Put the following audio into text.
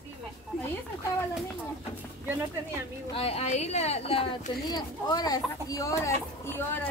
Ahí estaba la niña. Yo no tenía amigos. Ahí la tenía horas y horas y horas.